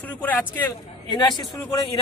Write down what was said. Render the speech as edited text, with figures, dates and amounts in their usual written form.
শুরু করে আজকে এনআরসি শুরু করে।